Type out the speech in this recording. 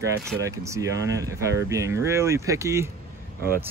Scratch that I can see on it. If I were being really picky, oh, that's